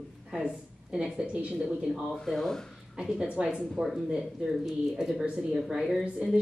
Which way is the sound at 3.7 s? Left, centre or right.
Centre.